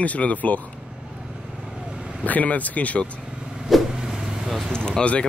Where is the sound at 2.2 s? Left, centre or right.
Left.